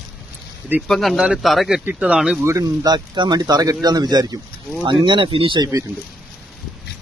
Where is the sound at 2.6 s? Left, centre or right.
Right.